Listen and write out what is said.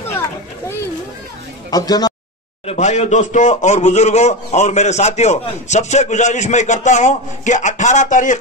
अब जना मेरे भाइयों, दोस्तों और बुजुर्गों और मेरे साथियों, सबसे गुजारिश मैं करता हूं कि 18 तारीख।